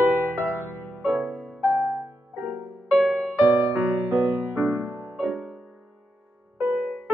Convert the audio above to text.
(no speech)